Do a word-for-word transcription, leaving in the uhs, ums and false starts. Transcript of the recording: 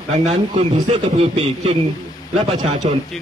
ดังนั้นกลุ่มผีเสื้อกระพือปีกจึงและประชาชน